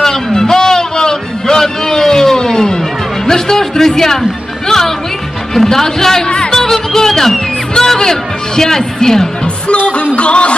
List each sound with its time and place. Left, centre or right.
0.0 s music: centre
5.5 s speech: centre
6.2 s speech: left
6.5 s speech: centre
10.1 s music: left